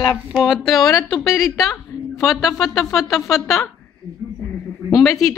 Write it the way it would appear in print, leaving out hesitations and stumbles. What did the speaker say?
La foto. Ahora tú, Pedrito. Foto, foto, foto, foto. Un besito.